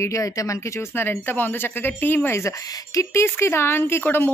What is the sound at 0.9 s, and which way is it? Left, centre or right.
A woman's voice, left.